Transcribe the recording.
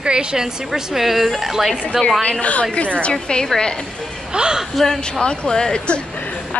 Immigration, super smooth. Like the line was like zero. Chris, It's your favorite. Lindt chocolate.